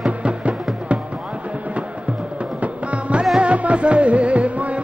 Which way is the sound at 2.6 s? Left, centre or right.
Right.